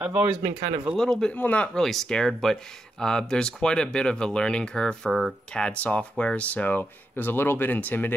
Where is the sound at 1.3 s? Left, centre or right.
Left.